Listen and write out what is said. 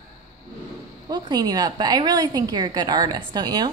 We'll clean you up, but I really think you're a good artist, don't you?